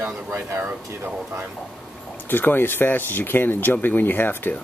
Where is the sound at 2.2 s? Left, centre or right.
Left.